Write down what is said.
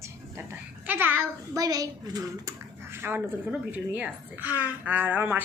Tata. Tata, bye bye. আবার নতুন কোনো ভিডিও নিয়ে আসছে। হ্যাঁ। আর আমার।